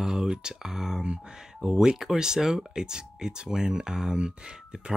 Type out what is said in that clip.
About a week or so, it's when the